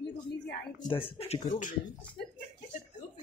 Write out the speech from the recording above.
That's pretty good.